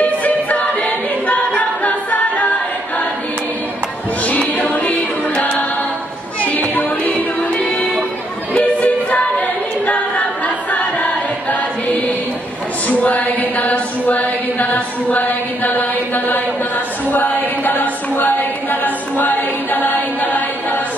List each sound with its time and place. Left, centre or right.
0.0 s a capella: left
4.2 s music: left
6.7 s music: left
9.8 s a capella: left
12.8 s a sound: left